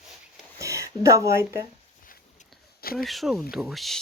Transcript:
Давайте. Пройшов дощ.